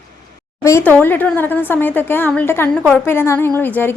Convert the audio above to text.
അപ്പോൾ ഈ തോളിലിട്ടുകൊണ്ട് നടക്കുന്ന സമയത്തൊക്കെ അവളുടെ കണ്ണ് കുഴപ്പമില്ലെന്നാണ് ഞങ്ങൾ വിചാരിക്കുന്നത്.